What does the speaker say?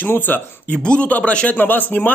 Начнутся и будут обращать на вас внимание.